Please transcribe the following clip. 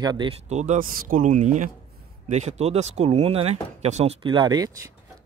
Já deixa todas as coluninhas, deixa todas as colunas, né? Que são os pilaretes.